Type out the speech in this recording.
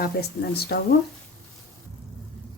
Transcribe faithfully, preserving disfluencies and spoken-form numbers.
ఆపేస్తున్నాను stove.